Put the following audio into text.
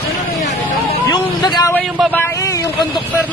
Yung nag-away yung babae, yung conductor.